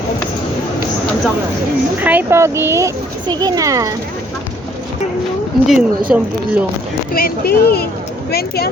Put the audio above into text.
Hi, Pogi. Sige na. Hindi nga, 10 lang. 20. 20.